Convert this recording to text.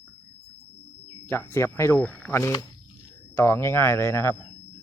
จะเสียบให้ดูอันนี้ ต่อง่าย ๆเลยนะครับ